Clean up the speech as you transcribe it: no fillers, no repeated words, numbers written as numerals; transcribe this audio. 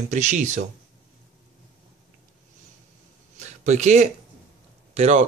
Impreciso. Poiché però